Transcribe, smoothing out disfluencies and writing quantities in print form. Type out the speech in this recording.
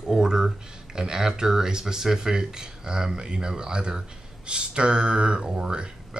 Order and after a specific, either stir or